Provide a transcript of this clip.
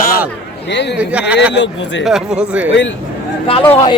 লাল। এই লোক বোঝে। বোঝে। ওই কালো হয়।